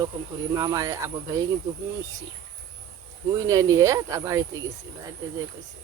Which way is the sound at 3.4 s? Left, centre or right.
Centre.